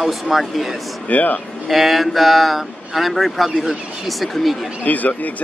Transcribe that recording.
Smart he is. Yeah. And I'm very proud because he's a comedian. Exactly.